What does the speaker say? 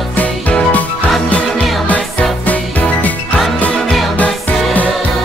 To you. I'm gonna mail myself to you. I'm gonna mail myself.